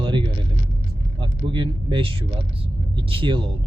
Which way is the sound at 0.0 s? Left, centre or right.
Right.